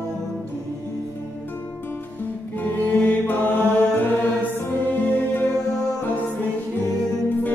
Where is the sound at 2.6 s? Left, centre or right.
Left.